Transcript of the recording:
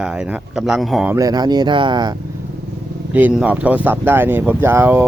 นะฮะกำลังหอมเลยนะฮะนี่ถ้า กลิ่นออกโทรศัพท์ได้นี่ผมจะเอา